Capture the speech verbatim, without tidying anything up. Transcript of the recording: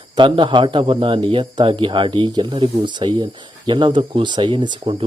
ತನ್ನ ಆಟವನ್ನ ನಿಯತ್ತಾಗಿ ಆಡಿ ಎಲ್ಲರಿಗೂ ಸೈ ಎಲ್ಲದಕ್ಕೂ ಸೈ ಎನಿಸಿಕೊಂಡು.